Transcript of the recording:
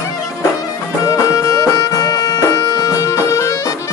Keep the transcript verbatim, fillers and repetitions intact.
(no speech)